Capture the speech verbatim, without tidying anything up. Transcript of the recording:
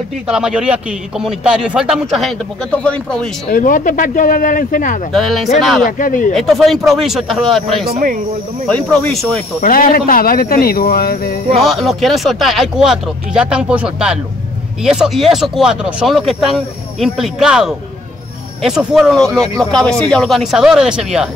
La mayoría aquí y comunitarios, y falta mucha gente porque esto fue de improviso. El bote partió desde la Ensenada. Desde la Ensenada. ¿Qué día? ¿Qué día? Esto fue de improviso, esta rueda de prensa. El domingo, el domingo. Fue de improviso esto. Pero hay arrestado, hay detenido. De... No, los quieren soltar, hay cuatro y ya están por soltarlo. Y, eso, y esos cuatro son los que están implicados. Esos fueron los, los, los cabecillas, los organizadores de ese viaje.